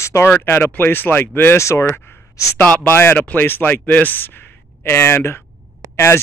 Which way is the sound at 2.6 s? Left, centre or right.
Centre.